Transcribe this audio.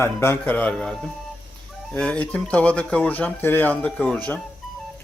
Yani ben karar verdim. Etimi tavada kavuracağım, tereyağında kavuracağım.